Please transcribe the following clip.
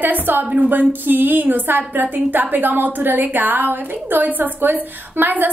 Até sobe num banquinho, sabe? Pra tentar pegar uma altura legal. É bem doido essas coisas, mas dá